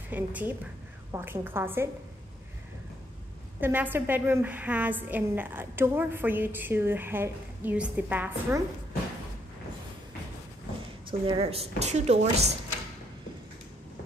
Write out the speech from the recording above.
And deep walk-in closet. The master bedroom has a door for you to use the bathroom. So there's two doors.